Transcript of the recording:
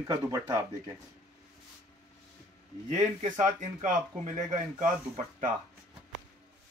इनका दुपट्टा आप देखें, ये इनके साथ इनका आपको मिलेगा इनका दुपट्टा।